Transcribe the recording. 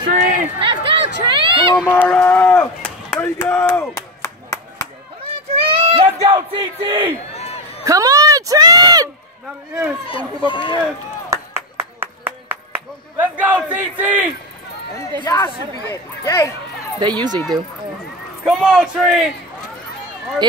Trent. Let's go, Trent. Come on, Mara. There you go. Come on, Trent. Let's go, TT. Come on, Trent. Not an inch. Don't give up an inch. Let's go, TT. Y'all should be at the gate. They usually do. Come on, Trent.